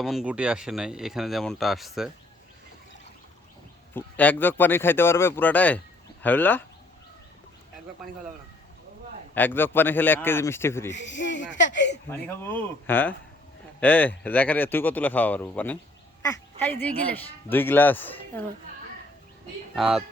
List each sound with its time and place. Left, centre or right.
0.0 s speech: centre
3.9 s speech: centre
8.0 s speech: centre
9.3 s speech: centre
11.2 s speech: left
12.1 s speech: centre
19.7 s speech: centre